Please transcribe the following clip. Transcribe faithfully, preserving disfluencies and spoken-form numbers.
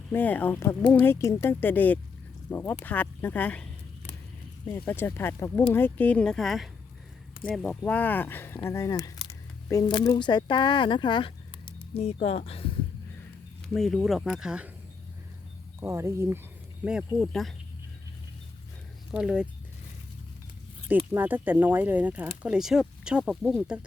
แม่เอาผักบุ้งให้กินตั้งแต่เด็ก บอกว่าผัดนะคะ แม่ก็จะผัดผักบุ้งให้กินนะคะ แม่บอกว่าอะไรนะ เป็นบำรุงสายตานะคะ นี่ก็ ไม่รู้หรอกนะคะ ก็ได้ยินแม่พูดนะ ก็เลย ติดมาตั้งแต่น้อยเลยนะคะ ก็เลยชอบชอบผักบุ้งตั้งแต่